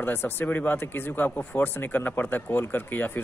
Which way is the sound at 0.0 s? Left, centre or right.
Left.